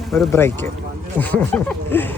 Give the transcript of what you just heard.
ഒരു ബ്രേക്ക്.